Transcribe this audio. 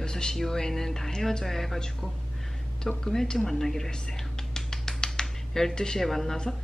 6시 이후에는 다 헤어져야 해가지고 조금 일찍 만나기로 했어요. 12시에 만나서